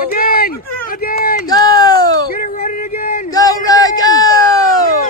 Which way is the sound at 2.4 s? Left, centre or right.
Left.